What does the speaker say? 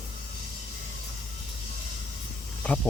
ครับผม